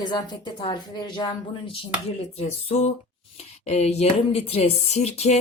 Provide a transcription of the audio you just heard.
Dezenfekte tarifi vereceğim. Bunun için 1 litre su, yarım litre sirke.